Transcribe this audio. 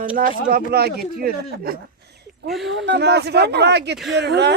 Nasip abla gidiyor. Nasip abla gidiyor lan.